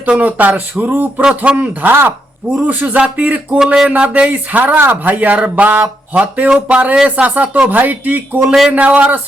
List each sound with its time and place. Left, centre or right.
0.0 s speech: right
1.9 s speech: right
2.6 s speech: right
8.4 s speech: centre
8.7 s speech: right